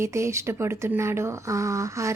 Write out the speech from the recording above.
అయితే ఇష్టపడుతున్నాడో ఆ ఆహారం.